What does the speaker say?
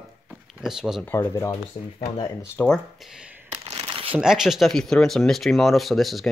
This wasn't part of it, obviously. We found that in the store. Some extra stuff he threw in, some mystery models. So this is going